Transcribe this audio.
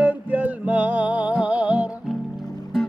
Al mar.